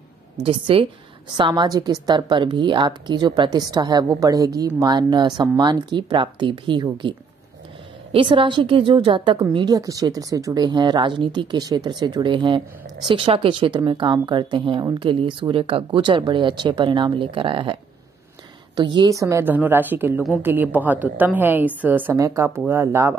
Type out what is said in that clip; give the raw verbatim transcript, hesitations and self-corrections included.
जिससे सामाजिक स्तर पर भी आपकी जो प्रतिष्ठा है वो बढ़ेगी, मान सम्मान की प्राप्ति भी होगी। इस राशि के जो जातक मीडिया के क्षेत्र से जुड़े हैं, राजनीति के क्षेत्र से जुड़े हैं, शिक्षा के क्षेत्र में काम करते हैं, उनके लिए सूर्य का गोचर बड़े अच्छे परिणाम लेकर आया है। तो ये समय धनु राशि के लोगों के लिए बहुत उत्तम है। इस समय का पूरा लाभ।